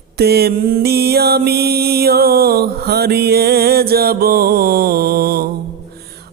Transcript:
তেমনি আমিও হারিয়ে যাব।